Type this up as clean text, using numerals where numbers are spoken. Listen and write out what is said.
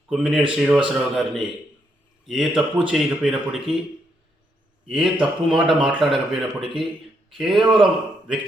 కొమ్మినేని శ్రీనివాసరావు గారిని ఏ తప్పు చేయకపోయినప్పటికీ, ఏ తప్పు మాట మాట్లాడకపోయినప్పటికీ కేవలం